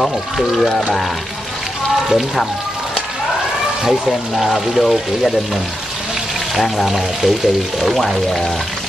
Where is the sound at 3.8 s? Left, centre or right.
Centre.